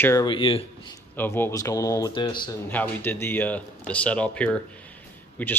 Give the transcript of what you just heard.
Share with you of what was going on with this and how we did the setup here. We just